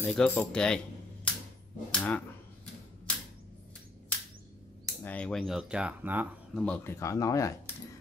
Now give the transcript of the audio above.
Đây rất ok. Đó. Đây quay ngược cho nó mượt thì khỏi nói rồi.